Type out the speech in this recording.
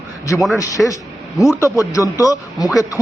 জীবনের শেষ মুহূর্ত পর্যন্ত মুখে।